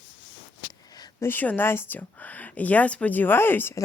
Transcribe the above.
Ну що, Настю, я сподіваюсь,